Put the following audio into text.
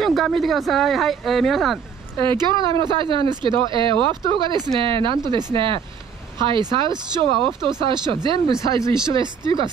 瞬間見てください。はい、皆さん、今日の波のサイズなんですけど、オアフ島がですね、なんとですね、はい、サウスショア、オアフ島サウスショア、全部サイズ一緒です。っていうか、